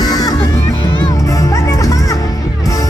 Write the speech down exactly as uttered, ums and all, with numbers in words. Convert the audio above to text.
แป๊บนึงค่ะ